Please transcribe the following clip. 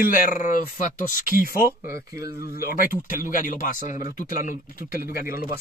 Miller fatto schifo, ormai tutte le Ducati lo passano, tutte le Ducati l'hanno passato.